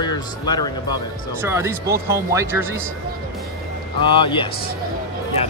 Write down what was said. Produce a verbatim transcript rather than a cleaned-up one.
Warriors lettering above it. So, so are these both home white jerseys? Uh, yes. Yeah.